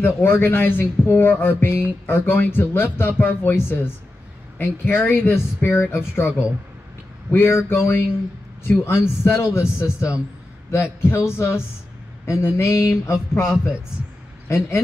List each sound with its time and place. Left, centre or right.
0.0 s speech: left
12.3 s a sound: left
14.5 s speech: left